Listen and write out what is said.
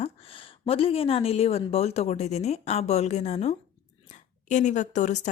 ಮೊದಲಿಗೆ ನಾನಿಲ್ಲಿ ಒಂದು ಬೌಲ್ ತೊಗೊಂಡಿದ್ದೀನಿ. ಆ ಬೌಲ್ಗೆ ನಾನು ಏನಿವಾಗ ತೋರಿಸ್ತಾ